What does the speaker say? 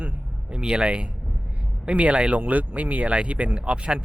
ไม่มีอะไร ไม่มีอะไรลงลึก ไม่มีอะไรที่เป็น option.